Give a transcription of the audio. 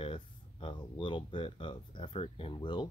With a little bit of effort and will.